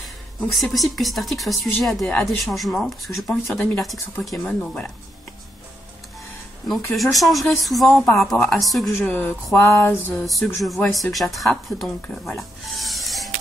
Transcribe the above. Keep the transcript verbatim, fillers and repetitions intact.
Donc c'est possible que cet article soit sujet à des, à des changements, parce que j'ai pas envie de faire d'un mille articles sur Pokémon, donc voilà. Donc je le changerai souvent par rapport à ceux que je croise, ceux que je vois et ceux que j'attrape, donc euh, voilà.